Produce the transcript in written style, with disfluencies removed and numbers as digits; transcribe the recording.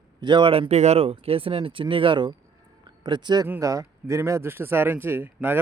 Vijayawada MP గారు కేశినేని చిన్ని గారు ప్రత్యేకంగా దీని మీద దృష్టి సారించి నగర.